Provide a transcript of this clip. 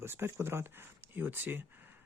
25 квадрат, і оці.